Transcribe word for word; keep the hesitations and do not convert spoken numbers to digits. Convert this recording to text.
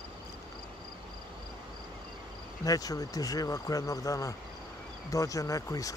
Neću biti živ ako jednog dana dođe neko iz